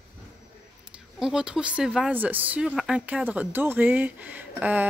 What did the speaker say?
On retrouve ces vases sur un cadre doré.